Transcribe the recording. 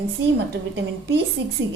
C மற்றும் vitamin B6.